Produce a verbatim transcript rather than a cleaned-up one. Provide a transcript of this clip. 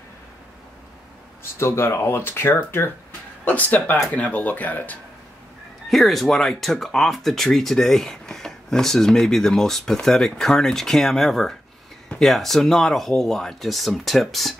Still got all its character. Let's step back and have a look at it. Here is what I took off the tree today. This is maybe the most pathetic carnage cam ever. Yeah, so not a whole lot, just some tips.